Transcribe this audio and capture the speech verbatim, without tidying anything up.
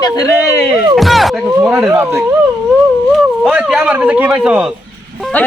রে। দেখ মরানের বাপ দেখ। ওই তুই আমার পিছে কি পাইছস?